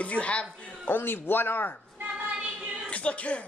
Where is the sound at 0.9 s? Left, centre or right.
Left.